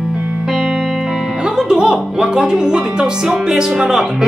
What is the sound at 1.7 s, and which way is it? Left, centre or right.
Speech, centre.